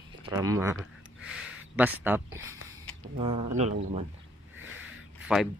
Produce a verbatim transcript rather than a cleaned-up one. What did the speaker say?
From uh, bus stop, uh, ano lang naman, five.